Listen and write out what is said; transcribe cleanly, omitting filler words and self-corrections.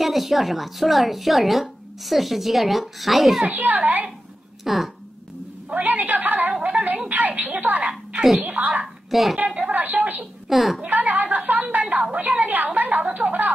现在需要什么？除了需要人，40几个人，还有什么？需要人。啊。我现在叫他人，我的人太疲倦了，太疲乏了。对。我现在得不到休息。你刚才还说三班倒，我现在两班倒都做不到。